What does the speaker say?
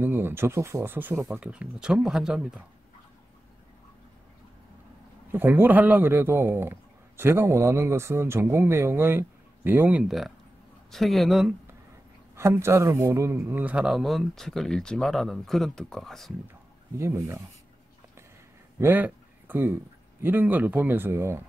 건 접속사와 서술어밖에 없습니다. 전부 한자입니다. 공부를 하려 그래도 제가 원하는 것은 전공 내용의 내용인데 책에는 한자를 모르는 사람은 책을 읽지 말라는 그런 뜻과 같습니다. 이게 뭐냐? 왜 이런 거를 보면서요.